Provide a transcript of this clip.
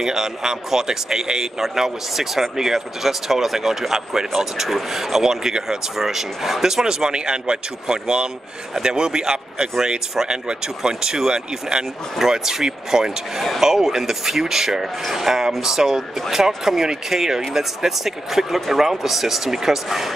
On ARM Cortex A8, right now with 600 megahertz, but they just told us they're going to upgrade it also to a 1 gigahertz version. This one is running Android 2.1. There will be upgrades for Android 2.2 and even Android 3.0 in the future. So the Cloud Communicator, let's take a quick look around the system, because